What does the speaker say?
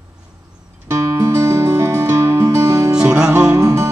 空を。